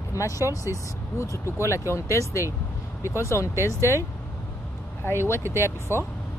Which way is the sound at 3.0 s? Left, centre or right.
Right.